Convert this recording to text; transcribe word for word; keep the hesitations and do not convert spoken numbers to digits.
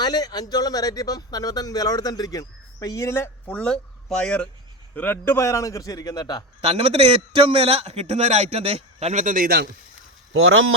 നാല് അഞ്ചോളം വെറൈറ്റി ഇപ്പം തണ്ണിമത്തൻ വിളവെടുത്തോണ്ടിരിക്കുകയാണ്. ഇപ്പം ഈരിലെ ഫുള്ള് പയർ, റെഡ് പയറാണ് കൃഷി ഇരിക്കുന്നത് കേട്ടാ. തണ്ണിമത്തിന് ഏറ്റവും വില കിട്ടുന്ന ഒരു ഐറ്റം ദേ തണ്ണിമത്തൻ ദേ ഇതാണ്. പുറം.